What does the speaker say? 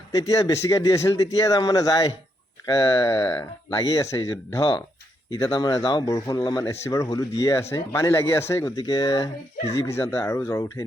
তেতিয়া বেছিকৈ দি আছিল, তেতিয়া তাৰমানে যায় লাগি আছে এই যুদ্ধ। এতিয়া তাৰমানে যাওঁ, বৰষুণ অলপমান এচি বাৰু হ'লেও দিয়ে আছে, পানী লাগি আছে, গতিকে ভিজি ভিজাতে আৰু জ্বৰ উঠে।